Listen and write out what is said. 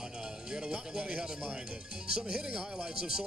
No, you gotta work Not what he had in mind. Some hitting highlights of